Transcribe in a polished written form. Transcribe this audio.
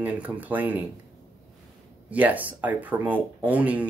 And complaining. Yes, I promote owning